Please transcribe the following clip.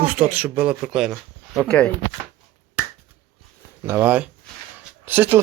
Пустот, щоб було проклеєно. Окей. Давай. Все.